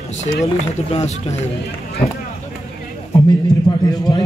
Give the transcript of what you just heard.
ସେ ବଲ୍ ବି 70 ଟଙ୍କା 80 ଟଙ୍କା ହେଇଗଲାଣି। ଅମିତ ତ୍ରିପାଠୀ।